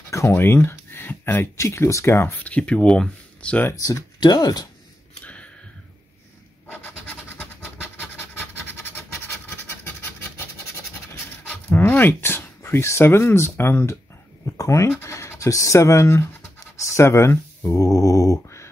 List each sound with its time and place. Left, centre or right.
0.3 s a sound: left
1.6 s speech: left
2.4 s speech: left
3.7 s speech: left
5.2 s a sound: left
6.7 s scratch: left
9.6 s a sound: left
11.7 s speech: left
14.4 s speech: left
17.6 s mantra: left